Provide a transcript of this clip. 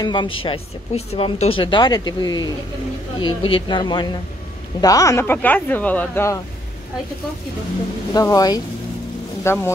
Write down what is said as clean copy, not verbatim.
Вам счастья. Пусть вам тоже дарят, и будет нормально. Да, она показывала, да. А это как? Давай домой.